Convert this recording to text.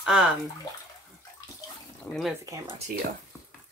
Let me move the camera to you.